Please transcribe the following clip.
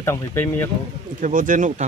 Tang phai pai mi ya kho. Hing khe bo je nouh tang.